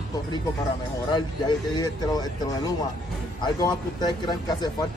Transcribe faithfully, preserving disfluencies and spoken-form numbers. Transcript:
Puerto Rico para mejorar? Ya yo te dije este, lo, este, lo de Luma. Algo más que ustedes crean que hace falta.